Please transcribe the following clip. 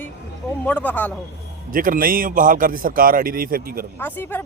اوہ مڑ بحال ہووے۔ جیکر نہیں بحال کردی سرکار، اڑی رہی، فیر کی کرن گے؟ اسیں فیر۔